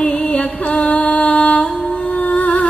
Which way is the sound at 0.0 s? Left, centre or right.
Left.